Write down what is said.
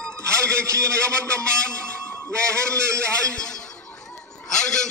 Halgankii nagama dhammaan, waa hor leeyahay. Halgan.